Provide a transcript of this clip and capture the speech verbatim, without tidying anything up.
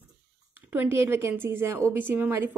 Twenty eight vacancies हैं। O B C में हमारी।